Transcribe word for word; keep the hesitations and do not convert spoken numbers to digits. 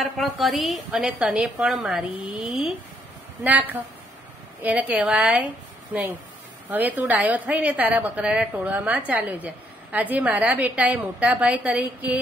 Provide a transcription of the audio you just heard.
પણ કરી અને તને પણ મારી નાખ. એને કહેવાય નહીં. હવે તું ડાયો થઈને તારા બકરાના ટોળામાં ચાલ્યો જાય. આજે મારા બેટાએ મોટા ભાઈ તરીકે.